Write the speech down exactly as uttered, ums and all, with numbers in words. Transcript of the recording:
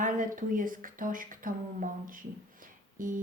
Ale tu jest ktoś, kto mu mąci. I